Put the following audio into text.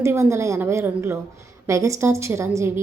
1982లో megastar Chiranjeevi.